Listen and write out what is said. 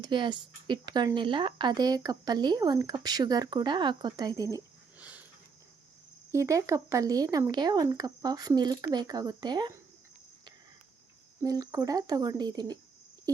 ಹಿಟ್ಟುಗಳನ್ನೆಲ್ಲ ಅದೇ ಕಪ್ಪಲ್ಲಿ 1 cup sugar ಕೂಡ ಹಾಕೋತಾ ಇದ್ದೀನಿ. ಇದೇ ಕಪ್ಪಲ್ಲಿ ನಮಗೆ 1 cup of milk ಬೇಕಾಗುತ್ತೆ. ಮಿಲ್ಕ್ ಕೂಡ ತಗೊಂಡಿದ್ದೀನಿ.